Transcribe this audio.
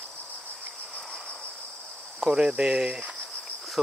これで。